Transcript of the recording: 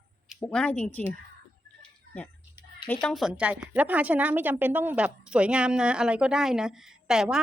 ปลูกง่ายจริงๆ เนี่ย ไม่ต้องสนใจ และภาชนะไม่จำเป็นต้องแบบสวยงามนะ อะไรก็ได้นะ แต่ว่า